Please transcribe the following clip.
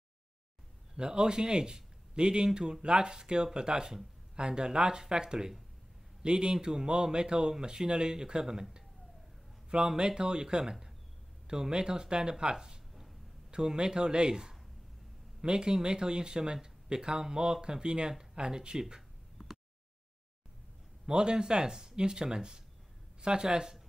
The ocean age leading to large-scale production and a large factory, leading to more metal machinery equipment. From metal equipment to metal stand parts to metal lathes, making metal instruments become more convenient and cheap. Modern science instruments such as